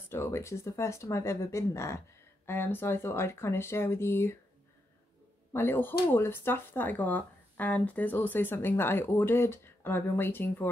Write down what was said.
Store, which is the first time I've ever been there. So I thought I'd kind of share with you my little haul of stuff that I got, and there's also something that I ordered and I've been waiting for.